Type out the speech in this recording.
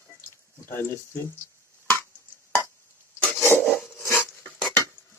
উঠাই নিচ্ছি।